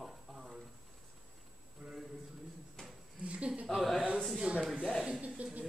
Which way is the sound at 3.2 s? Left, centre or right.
Right.